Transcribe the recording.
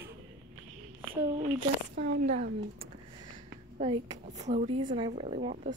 So we just found like floaties, and I really want this.